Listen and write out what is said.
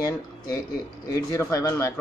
8051.